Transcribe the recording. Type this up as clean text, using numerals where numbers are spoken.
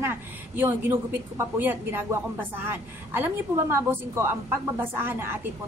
Yun, ginugupit ko pa po yan, ginagawa kong basahan. Alam niyo po ba mga bossing ko, ang pagbabasahan ng ating pong